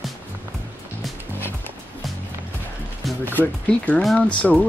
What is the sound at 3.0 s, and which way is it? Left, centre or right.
Music, centre.